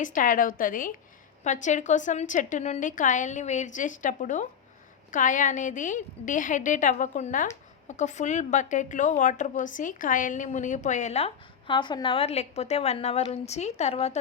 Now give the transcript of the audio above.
Paste add అవుతుంది. పచ్చడి కోసం చెట్టు నుండి కాయల్ని వేరు చేసేటప్పుడు కాయ అనేది డిహైడ్రేట్ అవ్వకుండా ఒక ఫుల్ బకెట్లో వాటర్ పోసి కాయల్ని మునిగిపోయేలా half an hour లేకపోతే 1 అవర్ ఉంచి తర్వాత.